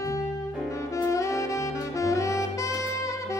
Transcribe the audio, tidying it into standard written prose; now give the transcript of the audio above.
(no speech)